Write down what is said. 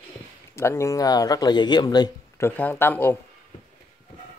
Đánh những rất là dễ ghép âm ly, trở kháng 8 ôm.